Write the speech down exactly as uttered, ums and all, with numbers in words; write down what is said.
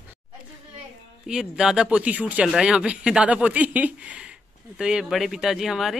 ये दादा पोती शूट चल रहा है यहाँ पे, दादा पोती। तो ये बड़े पिताजी हमारे।